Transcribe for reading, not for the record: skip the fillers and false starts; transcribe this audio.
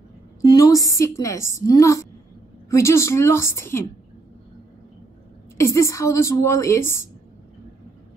No sickness, nothing. We just lost him. Is this how this world is?